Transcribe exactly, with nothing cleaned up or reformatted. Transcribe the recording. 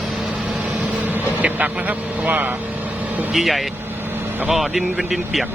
เก็บตักนะครับ เพราะว่า บุงกีใหญ่ แล้วก็ดินเป็นดินเปียก